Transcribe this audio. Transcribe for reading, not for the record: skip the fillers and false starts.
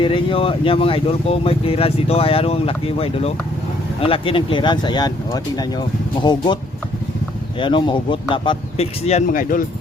Bearing niya mga idol ko may clearance dito. Ayan o, ang laki mga idol oh. Ang laki ng clearance, ayan. O, tingnan nyo, mahugot. Ayan o, mahugot. Dapat fix yan mga idol.